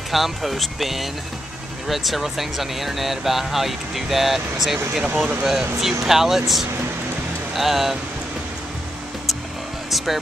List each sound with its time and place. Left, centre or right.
0.1 s speech: centre
5.0 s speech: centre
9.8 s speech: centre